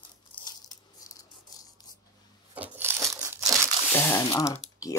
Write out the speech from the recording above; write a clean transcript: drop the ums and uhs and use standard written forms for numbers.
Tähän arkkiin.